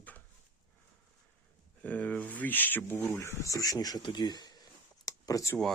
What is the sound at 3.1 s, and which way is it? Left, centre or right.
Speech, left.